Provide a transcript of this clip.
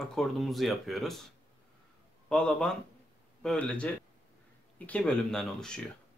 Akordumuzu yapıyoruz. Balaban böylece iki bölümden oluşuyor.